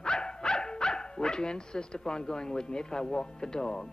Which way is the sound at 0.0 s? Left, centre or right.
Left.